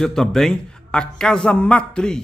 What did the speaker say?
Também a Casa Matriz.